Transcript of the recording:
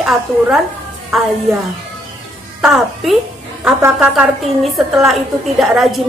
Aturan ayah. Tapi apakah Kartini setelah itu tidak rajin